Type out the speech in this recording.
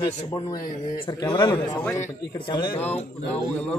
ಸಮನ್ವಯ ಇದೆ. ನಾವು ಎಲ್ಲರೂ.